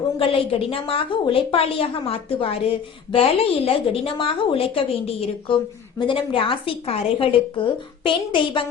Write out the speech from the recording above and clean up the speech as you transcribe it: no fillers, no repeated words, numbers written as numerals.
உங்களை கடினமாக உழைப்பாளியாக மாத்துவாரு. வேலையில கடினமாக உழைக்க வேண்டியிருக்கும். மிதுனம் ராசிக்காரர்களுக்கு பெண் தெய்வங்கள்.